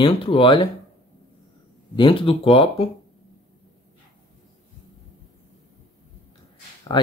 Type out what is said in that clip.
Dentro, olha, dentro do copo.